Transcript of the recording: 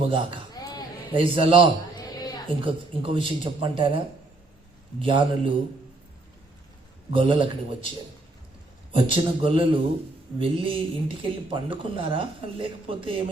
గాక. Praise the Lord. ఇంకో విషయం చెప్పమంటారా? జ్ఞానులు గొల్లలు అక్కడికి వచ్చారు. వచ్చిన గొల్లలు వెళ్ళి ఇంటికి వెళ్ళి పండుకున్నారా, లేకపోతే?